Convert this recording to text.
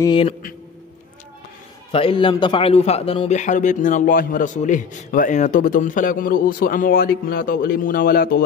فإن لم تفعلوا فأذنوا بحرب من الله ورسوله وإن تبتم فلكم رؤوس أموالكم لا تظلمون ولا.